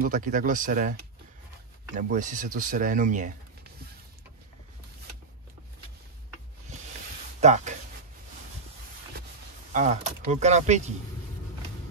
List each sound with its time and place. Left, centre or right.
0.0 s speech: right
2.0 s speech: right
7.3 s speech: right
9.7 s speech: right